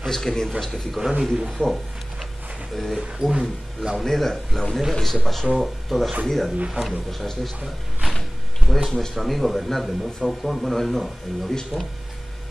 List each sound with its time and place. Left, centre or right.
0.0 s a man's voice: centre
1.3 s a man's voice: centre
3.2 s speech: centre
3.9 s a man's voice: centre
11.7 s speech: right